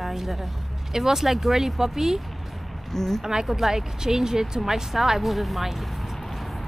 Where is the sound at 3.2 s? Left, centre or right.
Centre.